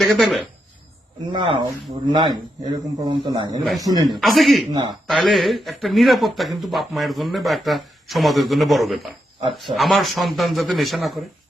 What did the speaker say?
দেখে পারবে? না, নাই, এরকম প্রমাণ তো নাই, এরকম শুনিনি। আছে কি? না। তাহলে একটা নিরাপত্তা কিন্তু বাপ মায়ের জন্য বা একটা সমাজের জন্য বড় ব্যাপার। আচ্ছা। আমার সন্তান যাতে নেশা না করে।